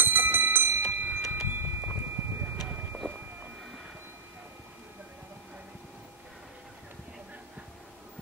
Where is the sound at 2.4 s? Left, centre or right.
Right.